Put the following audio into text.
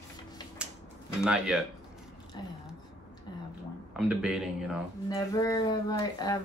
Not yet. I have one. I'm debating, you know. Never have I ever.